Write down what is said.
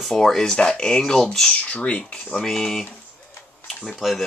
For is that angled streak. Let me play the.